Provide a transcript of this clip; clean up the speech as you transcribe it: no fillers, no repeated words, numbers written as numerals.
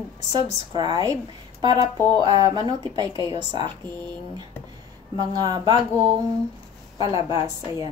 Subscribe para po ma-notify kayo sa aking mga bagong palabas. Ayan.